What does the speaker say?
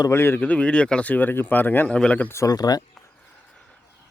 ஒரு வழி இருக்குது. வீடியோ கடைசி வரைக்கும் பாருங்கள், நான் விளக்கத்தை சொல்கிறேன்.